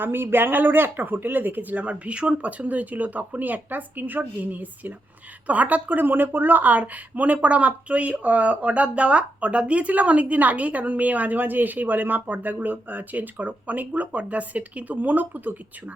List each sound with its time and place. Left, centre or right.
0.0 s speech: right